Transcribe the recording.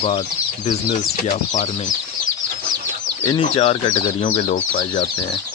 बाद बिज़नेस या फार्मिंग। इन्हीं चार कैटेगरियों के लोग पाए जाते हैं।